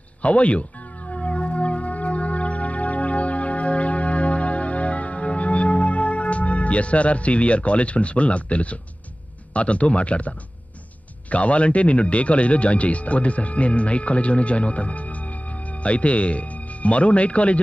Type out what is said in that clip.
How are you? SRR CVR college principal నాకు తెలుసు. అతనితో మాట్లాడతాను. కావాలంటే నిన్ను డే కాలేజీలో జాయిన్ చేయిస్తాను. వద్దు సార్, నేను నైట్ కాలేజ్లోనే జాయిన్ అవుతాను. అయితే మరో నైట్ కాలేజ్.